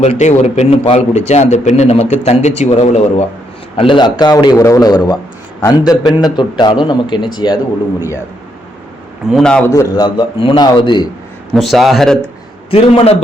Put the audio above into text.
நம்மள்ட்டே ஒரு பெண்ணு பால் குடித்தா அந்த பெண்ணு நமக்கு தங்கச்சி உறவில் வருவா அல்லது அக்காவுடைய உறவில் வருவா. அந்த பெண்ணை தொட்டாலும் நமக்கு என்ன செய்யாது, ஒழு முடியாது. மூணாவது முசாஹரத், திருமண.